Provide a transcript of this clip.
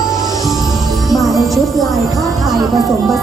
มาในชุดลายผ้าไทยผสมผ